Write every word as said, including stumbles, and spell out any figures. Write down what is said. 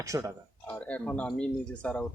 একশো টাকা। আর এখন আমি নিজে চারা।